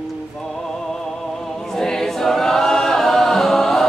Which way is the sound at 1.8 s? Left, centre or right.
Centre.